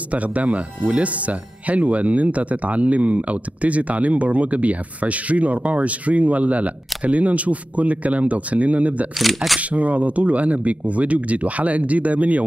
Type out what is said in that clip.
مستخدمة ولسه حلوة ان انت تتعلم أو تبتدي تعليم برمجة بيها في 2024 ولا لا؟ خلينا نشوف كل الكلام ده وخلينا نبدأ في الاكشن على طول. واهلا بيكم في فيديو جديد وحلقة جديدة من يوم.